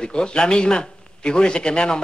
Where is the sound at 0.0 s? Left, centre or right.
Left.